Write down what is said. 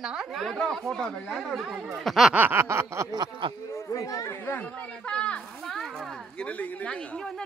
எட்ரா போட்டோ ஏன்டா இப்படி பண்ற? இங்க நில்லு, இங்க நில்லு.